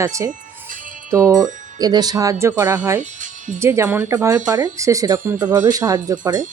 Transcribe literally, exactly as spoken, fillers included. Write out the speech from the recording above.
আছে। তো এদের সাহায্য করা হয়, যে যেমনটাভাবে পারে সে সেরকমটাভাবে সাহায্য করে।